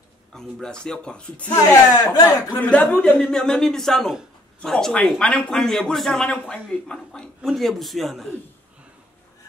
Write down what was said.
Ahobrɛaseɛ kwan so tie. Ɛɛ, bɛyɛ criminal. Dabi wo deɛ me bisa no. Makye wo. Ma ne nkwan wie. Wode gya ma ne nkwan wie. Ma ne nkwan. Wonni abusua anaa?